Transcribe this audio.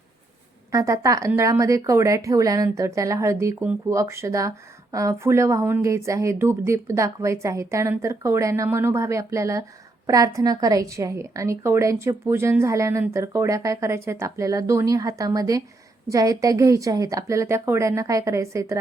आता तांदळामध्ये कवड्या ठेवल्यानंतर त्याला हळदी, कुंकू, अक्षदा, फुलं वाहून घ्यायचं आहे, धूपदीप दाखवायचं आहे. त्यानंतर कवड्यांना मनोभावे आपल्याला प्रार्थना करायची आहे आणि कवड्यांचे पूजन झाल्यानंतर कवड्या काय करायच्या आहेत, आपल्याला दोन्ही हातामध्ये ज्या आहेत त्या घ्यायच्या आहेत. आपल्याला त्या कवड्यांना काय करायचं आहे तर